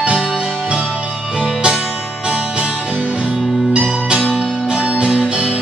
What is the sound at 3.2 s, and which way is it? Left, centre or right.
Music, right.